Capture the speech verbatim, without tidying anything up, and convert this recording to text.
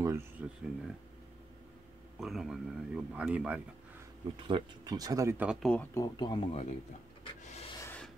걸 수 있네. 오래 남았네. 이거 많이 많이 이거 두 달, 두, 세 달 있다가 또 또 또 한 번 가야 되겠다.